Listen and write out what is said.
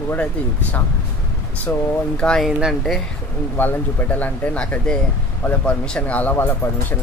కూడా అయితే చూపిస్తాను. సో ఇంకా ఏంటంటే వాళ్ళని చూపెట్టాలంటే నాకైతే వాళ్ళ పర్మిషన్ కావాలా, వాళ్ళ పర్మిషన్.